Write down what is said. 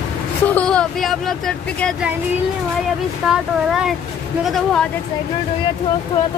तो अभी आप लोग चढ़ चुके हैं जायंट व्हील हमारी अभी स्टार्ट हो रहा है। मेरे को तो बहुत एक्साइटमेंट हो रही है, थोड़ा थोड़ा।